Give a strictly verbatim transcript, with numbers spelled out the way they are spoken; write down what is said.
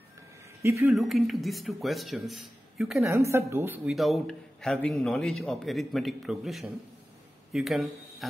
If you look into these two questions, you can answer those without having knowledge of arithmetic progression. You can.